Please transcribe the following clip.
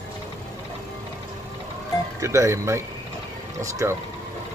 Good day, mate. Let's go.